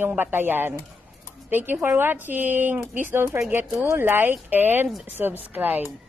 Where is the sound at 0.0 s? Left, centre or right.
Right.